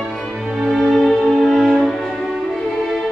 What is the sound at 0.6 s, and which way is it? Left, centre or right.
Music, centre.